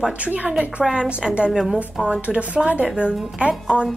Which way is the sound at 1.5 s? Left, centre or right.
Centre.